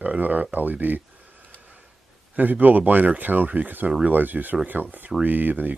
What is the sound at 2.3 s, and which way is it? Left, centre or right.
Speech, right.